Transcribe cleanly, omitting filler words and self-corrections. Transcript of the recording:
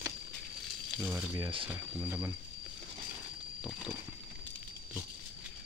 Luar biasa teman-teman. Top top. Tuh.